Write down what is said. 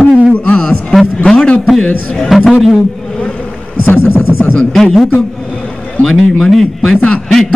Will you ask if God appears before you? Sir, sir, sir, sir, sir, sir. Hey, you come. Money, money, paisa. Hey,